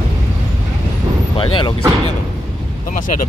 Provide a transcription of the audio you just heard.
Banyak ya logistiknya tuh. Kita masih ada.